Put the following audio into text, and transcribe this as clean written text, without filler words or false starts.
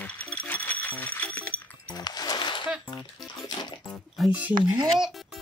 美味しいね。